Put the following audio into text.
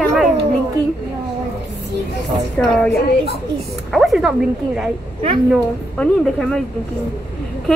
Camera is blinking. So yeah. Ours is not blinking, right? No. Only in the camera is blinking. Okay.